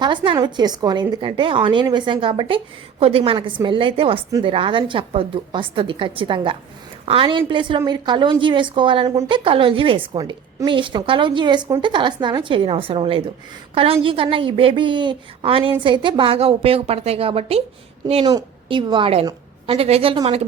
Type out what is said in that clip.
తలస్నానం చేసుకోవాలి, ఎందుకంటే ఆనియన్ వేసాం కాబట్టి కొద్దిగా మనకి స్మెల్ అయితే వస్తుంది, రాదని చెప్పొద్దు, వస్తుంది ఖచ్చితంగా. ఆనియన్ ప్లేస్లో మీరు కలోంజీ వేసుకోవాలనుకుంటే కలోంజీ వేసుకోండి, మీ ఇష్టం. కలోంజీ వేసుకుంటే తలస్నానం చేయని అవసరం లేదు. కలోంజీ కన్నా ఈ బేబీ ఆనియన్స్ అయితే బాగా ఉపయోగపడతాయి కాబట్టి నేను ఇవి వాడాను. అంటే రిజల్ట్ మనకి.